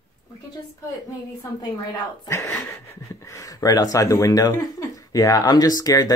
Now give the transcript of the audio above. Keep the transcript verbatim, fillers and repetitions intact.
We could just put maybe something right outside. Right outside the window? Yeah, I'm just scared that